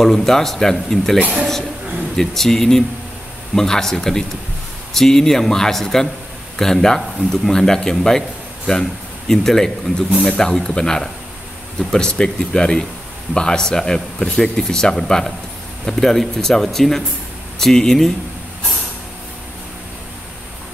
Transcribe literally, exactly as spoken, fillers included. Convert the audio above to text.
Voluntas dan intellectus. Ya. Jadi Qi ini menghasilkan itu. Qi ini yang menghasilkan kehendak untuk menghendaki yang baik dan intelek untuk mengetahui kebenaran. Itu perspektif dari bahasa, eh, perspektif filsafat Barat. Tapi dari filsafat Cina, Qi ini.